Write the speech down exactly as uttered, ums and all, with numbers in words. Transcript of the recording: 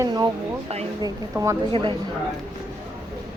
নেবো, তাই দেখে তোমাদেরকে দেখা।